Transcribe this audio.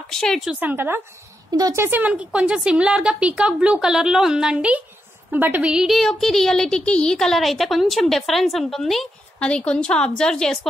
Shade చూసాం కదా, ఇది వచ్చేసి మనకి కొంచెం సిమిలర్గా పీకాక్ బ్లూ కలర్లో ఉందండి. బట్ వీడియోకి రియాలిటీకి ఈ కలర్ అయితే కొంచెం డిఫరెన్స్ ఉంటుంది, అది కొంచెం అబ్జర్వ్ చేసుకో.